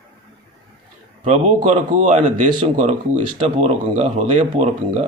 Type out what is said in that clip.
ప్రభు కొరకు, ఆయన దేశం కొరకు ఇష్టపూర్వకంగా, హృదయపూర్వకంగా.